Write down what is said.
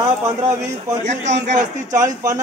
10, 15, 20, 25, 30, 35, 40, 50.